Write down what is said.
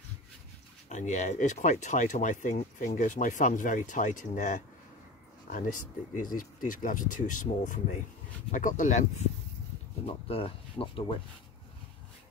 And yeah, it's quite tight on my fingers. My thumb's very tight in there, and these gloves are too small for me. I got the length, but not the width.